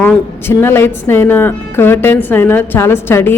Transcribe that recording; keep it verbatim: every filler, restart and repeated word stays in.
చిన్న లైట్స్ అయినా కర్టెన్స్ అయినా చాలా స్టడీ.